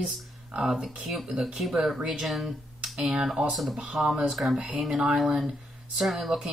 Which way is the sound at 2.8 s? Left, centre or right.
Centre.